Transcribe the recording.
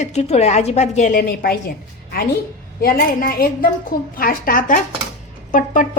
किठोळे अजिबात गेले नाही पाहिजे. आणि याला आहे ना एकदम खूप फास्ट आता पटपट.